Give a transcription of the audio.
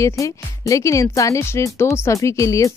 थे, लेकिन इंसानी शरीर तो सभी के लिए।